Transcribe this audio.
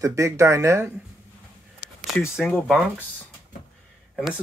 The big dinette, two single bunks, and this